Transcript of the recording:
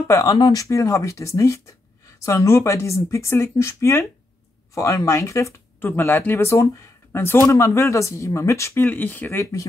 Bei anderen Spielen habe ich das nicht, sondern nur bei diesen pixeligen Spielen, vor allem Minecraft. Tut mir leid, lieber Sohn. Mein Sohnemann will, dass ich immer mitspiele. Ich rede mich